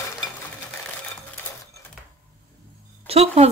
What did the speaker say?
Çok fazla.